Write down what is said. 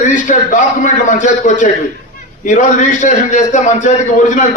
Registered డాక్యుమెంట్లు మన చేతికి వచ్చేటివి. ఈ రోజు రిజిస్ట్రేషన్ చేస్తే మన చేతికి ఒరిజినల్.